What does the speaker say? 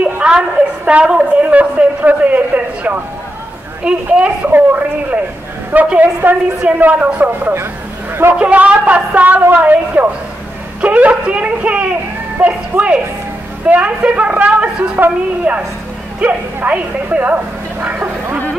Han estado en los centros de detención. Y es horrible lo que están diciendo a nosotros, lo que ha pasado a ellos, que ellos tienen que después de han separado de sus familias. Ay, ten cuidado.